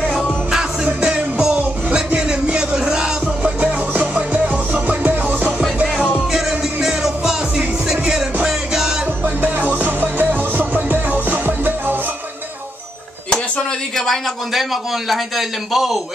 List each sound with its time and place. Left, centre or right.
1.0 s music: right
3.4 s music: right
5.9 s music: centre
9.2 s music: right
13.3 s a sound: centre
14.5 s a man's voice: centre